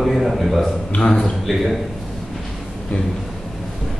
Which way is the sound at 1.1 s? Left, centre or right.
Centre.